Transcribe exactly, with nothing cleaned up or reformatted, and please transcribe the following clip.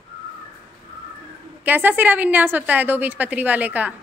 कैसा सिरा विन्यास होता है दो बीज पत्री वाले का?